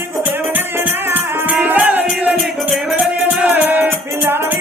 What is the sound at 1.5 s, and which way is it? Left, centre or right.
Music, right.